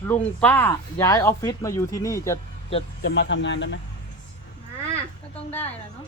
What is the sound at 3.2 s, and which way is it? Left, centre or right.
Speech, left.